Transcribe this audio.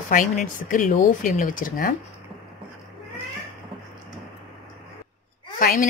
5 மினிட்ஸுக்கு low ஃப்ளேமில் வச்சுருங்க. 5.